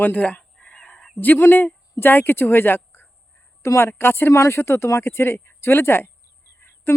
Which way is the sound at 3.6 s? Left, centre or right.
Left.